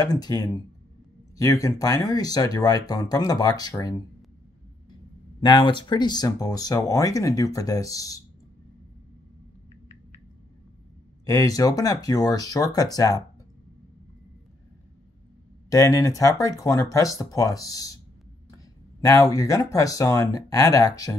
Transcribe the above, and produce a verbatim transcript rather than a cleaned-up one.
seventeen. You can finally restart your iPhone from the lock screen. Now it's pretty simple, so all you're gonna do for this is open up your Shortcuts app. Then in the top right corner, press the plus. Now you're gonna press on Add Action.